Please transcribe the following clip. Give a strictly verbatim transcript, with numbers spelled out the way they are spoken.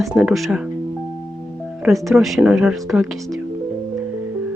Власна душа, розтрощена жорстокістю.